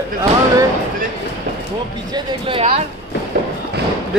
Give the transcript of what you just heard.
वो पीछे देख लो यार।